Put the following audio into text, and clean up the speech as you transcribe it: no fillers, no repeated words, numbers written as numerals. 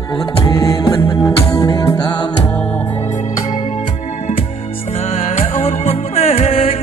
អូនទេមិនមេត្តាមកស្នេហ៍អូនពុនពេក។